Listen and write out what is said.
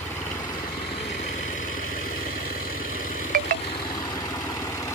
(no speech)